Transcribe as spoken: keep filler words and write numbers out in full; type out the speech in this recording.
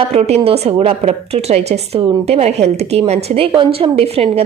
Protein dosa కూడా అప్పుడప్పుడు try చేస్తూ ఉంటే మనకి హెల్త్కి మంచిది, కొంచెం డిఫరెంట్గా.